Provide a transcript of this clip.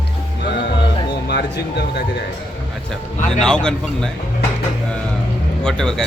Margin का काहीतरी आहे. अच्छा, म्हणजे नाव कन्फर्म नाही, what ever. काय.